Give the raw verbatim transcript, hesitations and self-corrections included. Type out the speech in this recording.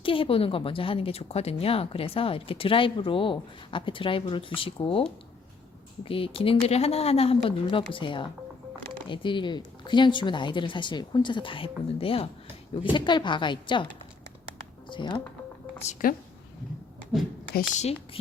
쉽게 해보는 거 먼저 하는 게 좋거든요. 그래서 이렇게 드라이브로 앞에 드라이브로 두시고 여기 기능들을 하나하나 한번 눌러보세요. 애들 그냥 주면 아이들은 사실 혼자서 다 해보는데요. 여기 색깔 바가 있죠? 보세요. 지금 대시.